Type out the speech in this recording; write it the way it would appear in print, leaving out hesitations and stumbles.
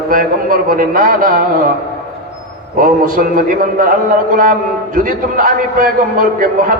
পয়গম্বর বলে, না না, ও মুসলমান ইমানদার আল্লাহর গোলাম, যদি তোমরা আমি পয়গম্বরকে।